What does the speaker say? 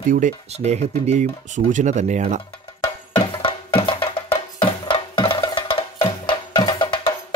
സ്നേഹത്തിന്റെയും സൂചന തന്നെയാണ്.